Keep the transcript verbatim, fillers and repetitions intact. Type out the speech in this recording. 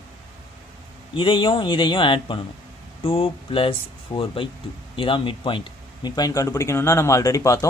இதையும் இதையும் ஆட் பண்ணணும். Two plus four by two. இதுதான் mid point. Mid point கண்டுபிடிக்கணும்னா நம்ம ஆல்ரெடி பார்த்தோம்.